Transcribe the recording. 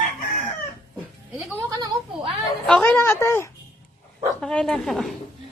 Hindi, kumuha ka ng upuan. Okay lang, ate. Okay lang.